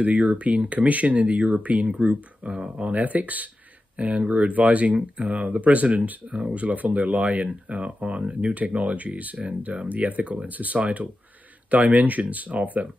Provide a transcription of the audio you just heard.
The European Commission in the European Group on Ethics, and we're advising the President, Ursula von der Leyen, on new technologies and the ethical and societal dimensions of them.